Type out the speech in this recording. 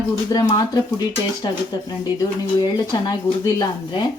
ಹುರಿದ್ರೆ ಮಾತ್ರ ಪುಡಿ ಟೇಸ್ಟ್ ಆಗುತ್ತೆ ಫ್ರೆಂಡ್ ಇದು. ನೀವು ಎಳ್ಳು ಚೆನ್ನಾಗಿ ಹುರಿದಿಲ್ಲ ಅಂದರೆ.